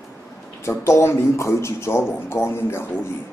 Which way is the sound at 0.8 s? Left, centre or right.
Left.